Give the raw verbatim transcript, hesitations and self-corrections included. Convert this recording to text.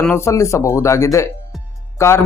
ಸಲ್ಲಿಸಬಹುದಾಗಿದೆ. ಕಾರ್ಮಿಕ.